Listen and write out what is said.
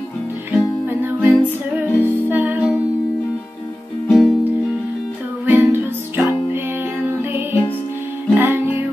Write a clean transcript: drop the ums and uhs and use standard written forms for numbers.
When the winter fell, the wind was dropping leaves, and you